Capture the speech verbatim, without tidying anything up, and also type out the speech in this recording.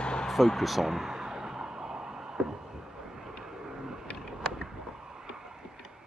Focus on.